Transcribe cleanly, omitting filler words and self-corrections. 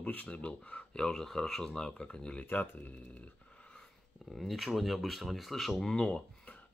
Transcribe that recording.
Обычный был. Я уже хорошо знаю, как они летят. И ничего необычного не слышал, но.